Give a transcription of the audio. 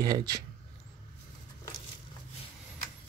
Red.